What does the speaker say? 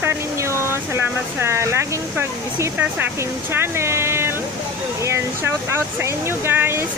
Ninyo. Salamat sa laging pagbisita sa aking channel. Ayan, shout out sa inyo guys.